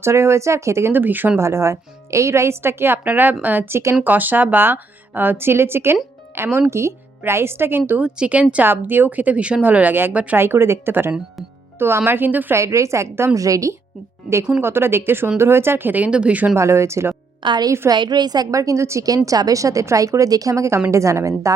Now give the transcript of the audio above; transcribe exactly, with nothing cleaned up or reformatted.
হয়েছে আর খেতে কিন্তু ভীষণ ভালো হয়। এই রাইসটাকে আপনারা চিকেন কষা বা চিলি চিকেন, এমনকি রাইসটা কিন্তু চিকেন চাপ দিয়েও খেতে ভীষণ ভালো লাগে, একবার ট্রাই করে দেখতে পারেন। তো আমার কিন্তু ফ্রাইড রাইস একদম রেডি। দেখুন কতটা দেখতে সুন্দর হয়েছে আর খেতে কিন্তু ভীষণ ভালো হয়েছিল। আর এই ফ্রাইড রাইস একবার কিন্তু চিকেন চাপের সাথে ট্রাই করে দেখে আমাকে কমেন্টে জানাবেন।